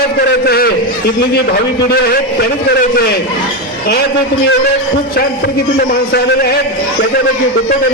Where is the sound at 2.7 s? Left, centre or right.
Left.